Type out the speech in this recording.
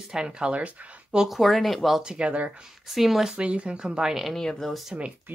10 colors will coordinate well together seamlessly. You can combine any of those to make